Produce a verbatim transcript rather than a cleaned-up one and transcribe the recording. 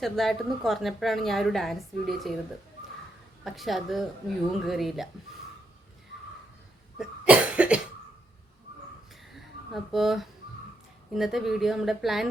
ചെറുതായിട്ടൊന്ന് കുറഞ്ഞപ്പോഴാണ് ഞാനൊരു dance video ചെയ്തത്. പക്ഷെ അത് വ്യൂവും കയറിയില്ല. അപ്പോൾ ഇന്നത്തെ വീഡിയോ നമ്മുടെ പ്ലാൻ.